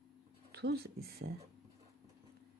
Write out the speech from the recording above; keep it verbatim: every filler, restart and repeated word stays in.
Tuz ise.